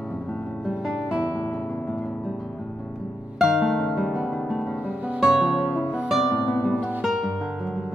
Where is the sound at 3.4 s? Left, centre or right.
Centre.